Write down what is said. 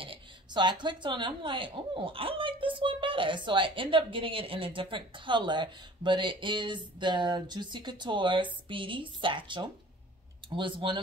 So I clicked on it. I'm like, oh, I like this one better. So I end up getting it in a different color, but it is the Juicy Couture Speedy Satchel. Was one of